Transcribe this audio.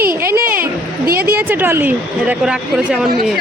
এই নে, দিয়ে দিয়েছে ট্রলি। এই দেখো রাগ করেছে আমার মেয়ে।